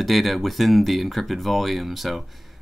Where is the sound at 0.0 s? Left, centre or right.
Centre.